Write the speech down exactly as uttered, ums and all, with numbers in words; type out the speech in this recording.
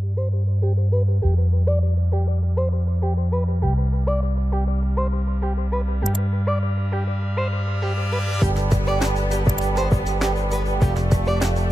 (no speech)